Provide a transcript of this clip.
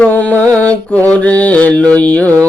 ক্ষমা করে লইও।